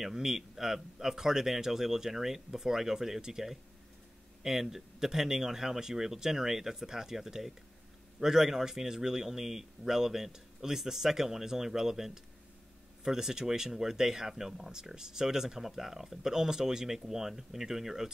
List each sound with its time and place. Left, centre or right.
0.0 s speech: centre